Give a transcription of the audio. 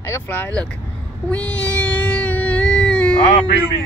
I can fly. Look. Wee. I believe.